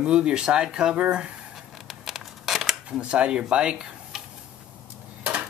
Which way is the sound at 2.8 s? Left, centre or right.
Centre.